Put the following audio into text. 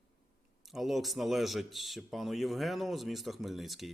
Алокс належить пану Євгену з міста Хмельницький.